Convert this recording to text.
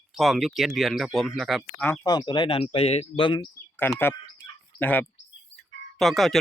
ท้องอยู่7 เดือนครับผมนะครับเอาท้องตัวใดนั้นไปเบิ่งกันครับ นะครับ ท้องเก้า